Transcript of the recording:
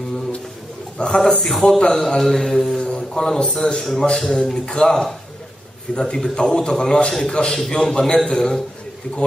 באחת השיחות על כל הנושא של מה שנקרא, לפי דעתי בטעות, אבל מה שנקרא שוויון בנטל, הייתי קורא.